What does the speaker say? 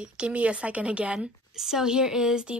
Give me a second again. So here is the